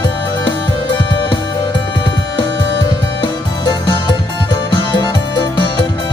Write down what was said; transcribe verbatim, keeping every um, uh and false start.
(no speech)